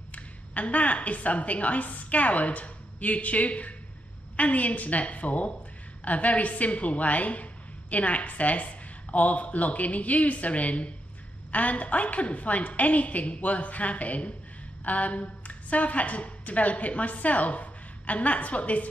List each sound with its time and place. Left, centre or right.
0.1 s a woman's voice: left